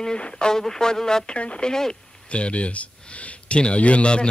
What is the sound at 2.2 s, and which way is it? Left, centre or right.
Speech, left.